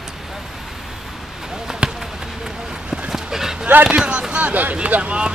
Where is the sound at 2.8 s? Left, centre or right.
Centre.